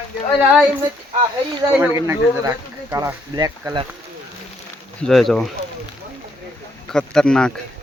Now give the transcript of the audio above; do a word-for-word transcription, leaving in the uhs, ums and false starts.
Comment કરી નાખજો જરાક. કાળા બ્લેક કલર જોઈ જો, ખતરનાક.